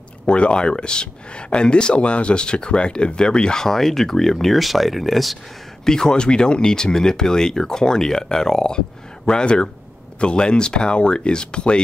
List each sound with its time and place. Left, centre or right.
0.3 s speech: left; by 5.4 s centre
5.9 s speech: centre